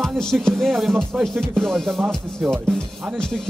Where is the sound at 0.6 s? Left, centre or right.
Centre.